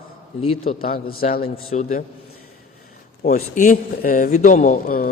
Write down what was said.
літо, так, зелень всюди. Ось, і відомо.